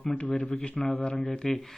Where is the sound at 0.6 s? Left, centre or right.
Left.